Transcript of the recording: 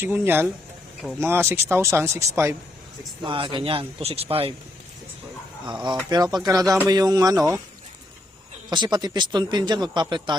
Sigunyal, oh, mga 6,000, 6,500, mga ganyan, 265. Oo, pero pagka nadami yung ano, kasi pati piston pin dyan, magpapalit tayo.